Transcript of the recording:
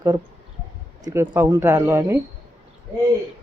तिकडे पाहून राहिलो आम्ही.